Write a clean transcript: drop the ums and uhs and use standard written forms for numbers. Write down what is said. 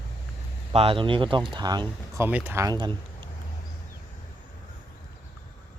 ป่าตรงนี้ก็ต้องถางเขาไม่ถางกัน